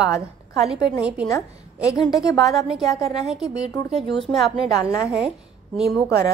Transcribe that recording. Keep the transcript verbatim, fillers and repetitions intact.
बाद, खाली पेट नहीं पीना, एक घंटे के बाद आपने क्या करना है कि बीटरूट के जूस में आपने डालना है नींबू का रस।